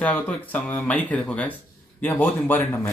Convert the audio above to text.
क्या तो एक माइक है, देखो गाइस, यह बहुत इंपॉर्टेंट है।